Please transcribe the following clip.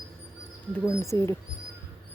ఇదిగోండి సీడు.